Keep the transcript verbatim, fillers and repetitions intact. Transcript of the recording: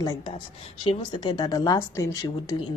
Like that. She even stated that the last thing she would do in